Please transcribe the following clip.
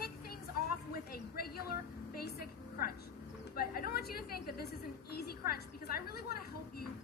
Kick things off with a regular basic crunch. But I don't want you to think that this is an easy crunch because I really want to help you.